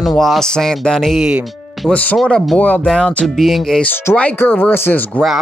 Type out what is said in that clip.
Benoit Saint Denis. It was sort of boiled down to being a striker versus grappler.